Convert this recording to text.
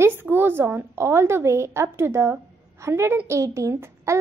This goes on all the way up to the 118th.